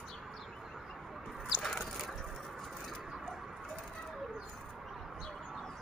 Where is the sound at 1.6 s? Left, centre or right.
Centre.